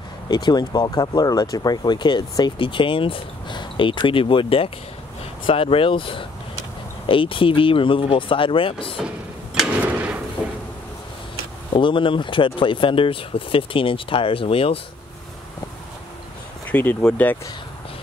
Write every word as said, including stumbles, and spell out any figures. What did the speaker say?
A two inch ball coupler, electric breakaway kit, safety chains, a treated wood deck, side rails, A T V removable side ramps, aluminum tread plate fenders with fifteen inch tires and wheels, treated wood deck.